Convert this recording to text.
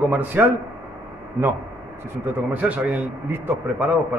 Comercial, no. Si es un trato comercial, ya vienen listos, preparados para.